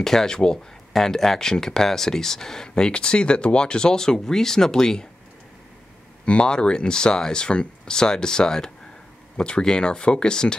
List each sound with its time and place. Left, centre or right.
0.0 s speech: centre
6.2 s speech: left